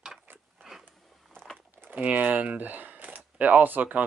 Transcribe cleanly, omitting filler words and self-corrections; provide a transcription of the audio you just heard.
And it also comes